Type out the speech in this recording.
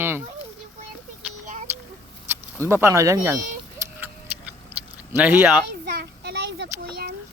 Hindi po yan si Kian. Ano ba pangalan yan? Nahiya. Eliza. Eliza po yan.